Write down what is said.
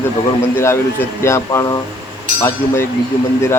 ભગવાન મંદિર આવેલું છે. ત્યાં પણ બાજુમાં એક બીજું મંદિર.